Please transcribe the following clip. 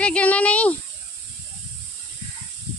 गिरना नहीं।